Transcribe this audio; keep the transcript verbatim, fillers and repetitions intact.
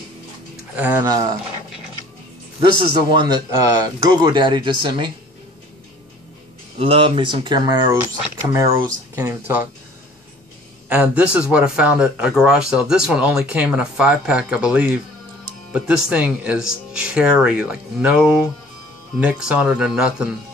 And uh, this is the one that uh, Go-Go Daddy just sent me. Love me some Camaros, Camaros, can't even talk. And this is what I found at a garage sale. This one only came in a five pack, I believe. But this thing is cherry, like no nicks on it or nothing.